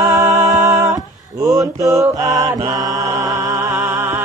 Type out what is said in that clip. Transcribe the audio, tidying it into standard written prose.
Untuk anak.